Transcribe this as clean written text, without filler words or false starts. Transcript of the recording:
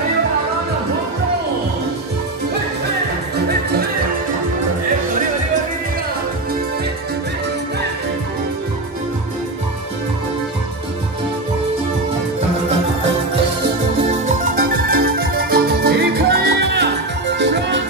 Arriba la mano, fondo. Eso, arriba, arriba, arriba. Y.